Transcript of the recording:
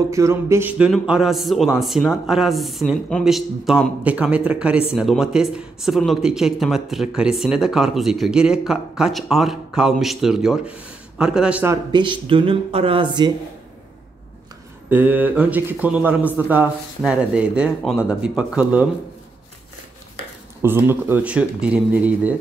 Bakıyorum, 5 dönüm arazisi olan Sinan arazisinin 15 dekametre karesine domates, 0.2 hektometre karesine de karpuz ekiyor. Geriye kaç ar kalmıştır diyor. Arkadaşlar 5 dönüm arazi önceki konularımızda da neredeydi? Ona da bir bakalım. Uzunluk ölçü birimleriydi.